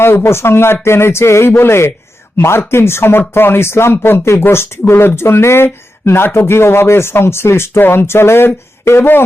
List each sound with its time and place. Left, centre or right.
0.0 s speech: left